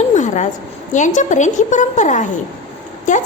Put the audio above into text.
महाराज यांच्यापर्यंत ही परंपरा आहे. त्याच.